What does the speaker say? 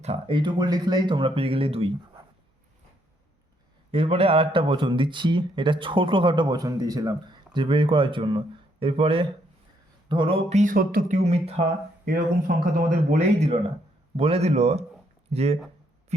এইটুকু লিখলেই তোমরা পেয়ে গেলে 2। এরপরে আর একটা বচন দিচ্ছি, এটা ছোটোখাটো বচন দিয়েছিলাম যে বের করার জন্য। এরপরে ধরো পি সত্য কিউ মিথ্যা, এরকম সংখ্যা তোমাদের বলেই দিল না, বলে দিল যে।